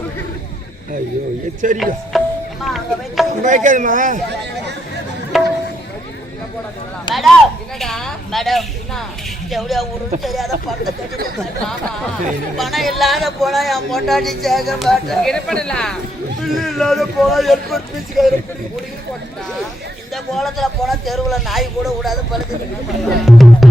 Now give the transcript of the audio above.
ஐயோ, சரிங்க. அம்மா, அங்க வைக்காதீங்க. வைக்காதம்மா. மேடம். என்னடா? மேடம், எப்படியா ஊருன்னு தெரியாத பணத்தை கட்டிட்டு மேடம். பணம் இல்லாத போனா என் பொண்டாட்டி சேர்க்க மாட்டேன். என்ன பண்ணலாம்? பில்லு இல்லாத போனா ஹெல்பர் பீச்சுக்கார. இந்த கோலத்துல போனா தெருவுல நாய் கூட விடாத பழுக்குது.